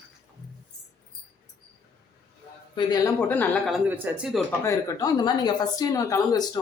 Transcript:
இப்போ இதெல்லாம் போட்டு நல்லா கலந்து வச்சாச்சு. இது ஒரு பக்கம் இருக்கட்டும். இந்த மாதிரி நீங்கள் ஃபஸ்ட்டே நம்ம கலந்து வச்சிட்டோம்.